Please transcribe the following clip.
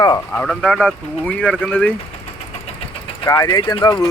അവിടെ എന്താണ്ടാ തൂങ്ങി കിടക്കുന്നത്? കാര്യമായിട്ട് എന്താ?